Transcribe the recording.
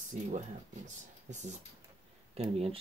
See what happens. This is going to be interesting.